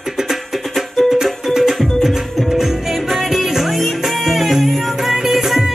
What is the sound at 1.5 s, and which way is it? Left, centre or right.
Music, centre.